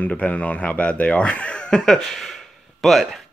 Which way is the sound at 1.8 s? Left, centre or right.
Centre.